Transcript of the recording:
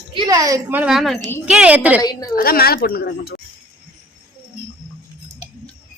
கீழே இதுக்கு மேல வேணாண்டி. கீழே ஏத்துரு. அதான் மேல போட்டுக்கிறேன் கொஞ்சம்.